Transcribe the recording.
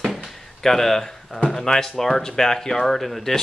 Got a nice large backyard in addition.